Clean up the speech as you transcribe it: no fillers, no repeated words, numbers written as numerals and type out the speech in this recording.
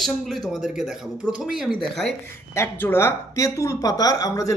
কালেকশনগুলোই তোমাদেরকে দেখাবো। প্রথমেই আমি দেখাই এক জোড়া তেঁতুল পাতার, আমরা যে